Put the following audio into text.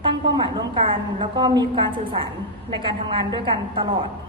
ตั้งเป้าหมายร่วมกัน แล้วก็มีการสื่อสารในการทำงานด้วยกันตลอด